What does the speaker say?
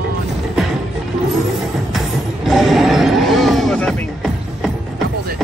Whoa, what's happening? Doubled it.